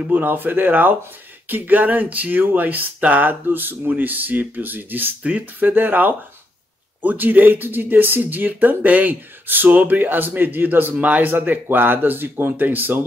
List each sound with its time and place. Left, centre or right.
0.0 s speech: right